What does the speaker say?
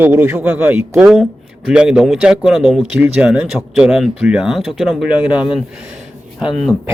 효과가 있고 분량이 너무 짧거나 너무 길지 않은 적절한 분량. 적절한 분량이라 하면 한